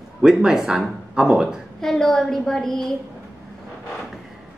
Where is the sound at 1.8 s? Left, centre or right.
Centre.